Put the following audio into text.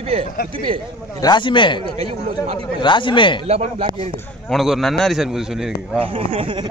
ராசிமே ராசிமே, உனக்கு ஒரு நன்னாரி சர்பத்து சொல்லியிருக்கு, வா.